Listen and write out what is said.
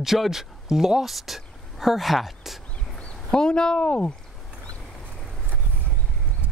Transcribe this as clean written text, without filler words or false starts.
Judge lost her hat. Oh no!